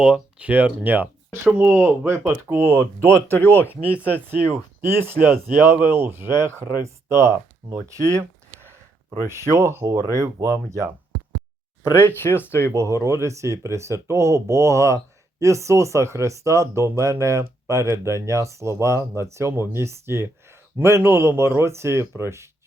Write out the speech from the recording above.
Червня. В першому випадку до 3 місяців після зяви Лжехриста вночі, про що говорив вам я. Пречистої Богородиці і Пресвятого Бога Ісуса Христа до мене передання слова на цьому місці в минулому році, про